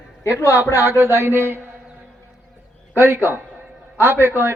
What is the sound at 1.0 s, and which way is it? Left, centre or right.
Speech, right.